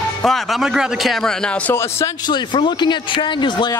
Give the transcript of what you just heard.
All right, but I'm going to grab the camera now. So essentially, if we're looking at Changa's layout,